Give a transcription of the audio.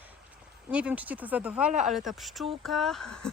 Nie wiem, czy Cię to zadowala, ale ta pszczółka.